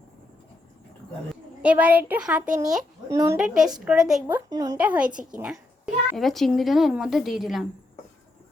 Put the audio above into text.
এবার একটু হাতে নিয়ে নুনটা টেস্ট করে দেখব নুনটা হয়েছে কিনা। এবার চিংড়িটা এর মধ্যে দিয়ে দিলাম।